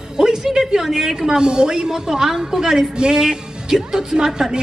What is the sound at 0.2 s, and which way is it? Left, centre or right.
Speech, right.